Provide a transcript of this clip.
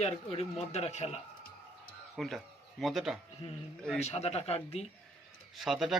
আর ওই মদ্দাটা খেলা। কোনটা? মদ্দাটা? আর সাদাটা কাকদি। সাদাটা।